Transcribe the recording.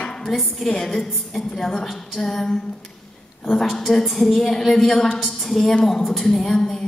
Ble skrevet etter jeg hadde vært tre, eller vi hadde vært 3 måneder på turné med.